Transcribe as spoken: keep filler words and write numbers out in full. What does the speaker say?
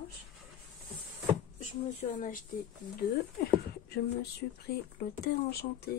Je me suis en acheté deux. Je me suis pris le Terre Enchantée.